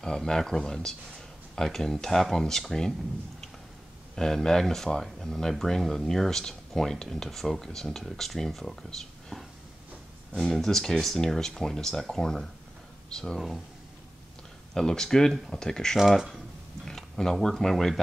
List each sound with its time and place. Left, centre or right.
0.0 s speech: centre
4.1 s speech: centre
10.4 s speech: centre
14.7 s speech: centre
16.0 s speech: centre
16.8 s speech: centre